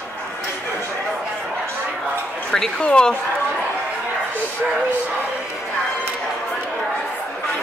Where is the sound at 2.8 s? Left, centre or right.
Centre.